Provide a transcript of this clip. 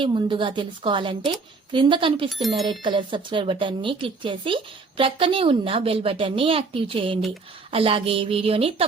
ముందుగా తెలుసుకోవాలంటే క్రింద కనిపిస్తున్న red colour subscribe button ని క్లిక్ చేసి ప్రక్కనే ఉన్న బెల్ బటన్ ని యాక్టివ్ చేయండి. అలాగే ఈ వీడియోని.